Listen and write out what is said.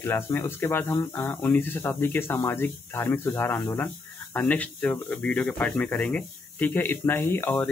Class में। उसके बाद हम 19वीं शताब्दी के सामाजिक धार्मिक सुधार आंदोलन नेक्स्ट वीडियो के पार्ट में करेंगे। ठीक है, इतना ही। और।